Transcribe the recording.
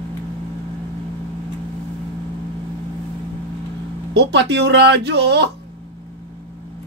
Oh, pati yung radyo, oh.